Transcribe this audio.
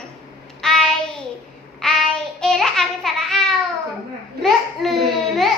I I A และอาคือสระเอา เก่งมาก เลอะลือเลอะ